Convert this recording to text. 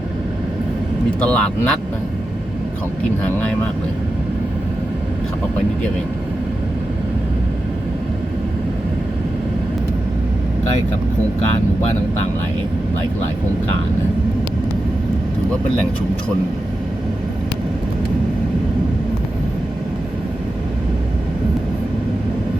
มีตลาดนัดนะ ของกินหาง่ายมากเลย ขับออกไปนิดเดียวเอง ใกล้กับโครงการหมู่บ้านต่างๆหลายหลายหลายโครงการนะ ถือว่าเป็นแหล่งชุมชน